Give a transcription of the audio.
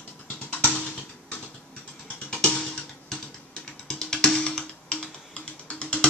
(no speech)